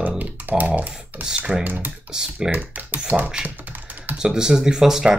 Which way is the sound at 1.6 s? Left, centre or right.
Right.